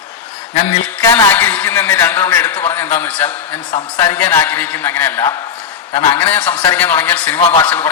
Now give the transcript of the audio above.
ഞാൻ നിൽക്കാൻ ആഗ്രഹിക്കുന്നെന്ന് രണ്ടു തവണ എടുത്തു പറഞ്ഞ എന്താണെന്ന് വെച്ചാൽ, ഞാൻ സംസാരിക്കാൻ ആഗ്രഹിക്കുന്ന അങ്ങനെയല്ല. കാരണം അങ്ങനെ ഞാൻ സംസാരിക്കാൻ തുടങ്ങിയാൽ സിനിമാ ഭാഷയിൽ.